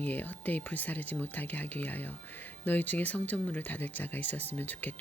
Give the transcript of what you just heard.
헛되이 불사르지 못하게 하기 위하여 너희 중에 성전문을 닫을 자가 있었으면 좋겠도다.